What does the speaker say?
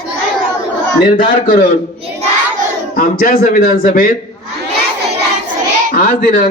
निर्धार करून आमच्या संविधान सभेत आज दिनांक.